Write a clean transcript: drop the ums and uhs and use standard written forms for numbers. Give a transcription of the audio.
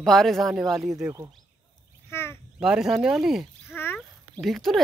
बारिश आने वाली है देखो। हाँ। बारिश आने वाली है। हाँ। भीग तो नहीं।